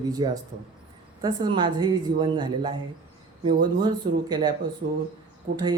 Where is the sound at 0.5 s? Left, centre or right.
Right.